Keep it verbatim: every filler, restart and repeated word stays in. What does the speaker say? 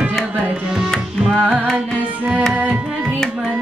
भज मानस हरि.